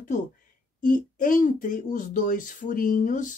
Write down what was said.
E entre os dois furinhos,